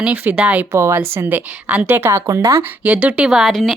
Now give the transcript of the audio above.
ఫిదా అయిపోవాల్సిందే. అంతేకాకుండా ఎదుటి వారిని.